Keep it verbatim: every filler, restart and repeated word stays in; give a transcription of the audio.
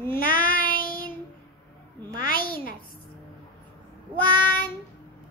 Nine minus one.